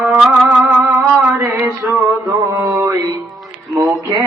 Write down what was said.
শুধুই মুখে।